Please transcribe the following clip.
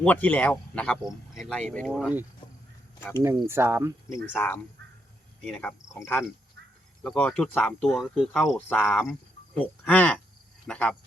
งวดที่แล้วนะครับผมให้ไล่ไปดูเนาะ ครับ 13 13นี่นะครับของท่าน แล้วก็ชุด 3 ตัวก็คือเข้า 365นะครับ